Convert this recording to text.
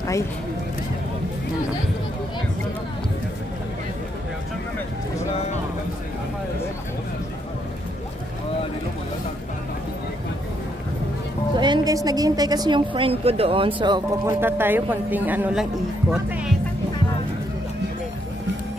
Ay. Ayan. So, ayan guys, naghihintay kasi yung friend ko doon. So, pupunta tayo konting ano lang ikot.